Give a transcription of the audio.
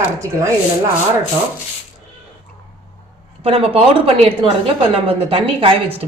அரைச்சிக்கலாம். இது நல்லா ஆறட்டும். இப்போ நம்ம பவுட்ரு பண்ணி எடுத்துன்னு வரதுக்குள்ள இப்போ நம்ம இந்த தண்ணி காய வச்சுட்டு.